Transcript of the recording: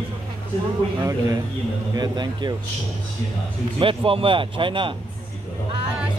Okay, thank you. Made from where? China?